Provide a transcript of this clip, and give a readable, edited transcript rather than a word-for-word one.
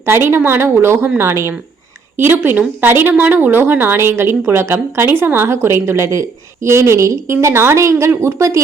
தடினமான உலோகம் நாணயம். இருப்பினும் தடினமான உலோக நாணயங்களின் புழக்கம் கணிசமாக குறைந்துள்ளது. ஏனெனில் இந்த நாணயங்கள் உற்பத்தி.